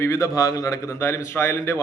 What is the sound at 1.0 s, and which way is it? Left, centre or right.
Speech, left.